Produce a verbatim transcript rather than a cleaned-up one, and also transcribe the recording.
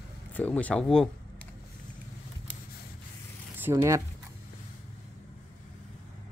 Phễu mười sáu vuông, siêu nét.